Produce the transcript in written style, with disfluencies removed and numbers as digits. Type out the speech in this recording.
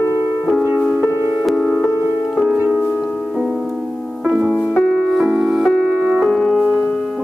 (no speech)